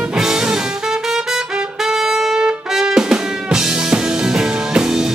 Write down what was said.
(no speech)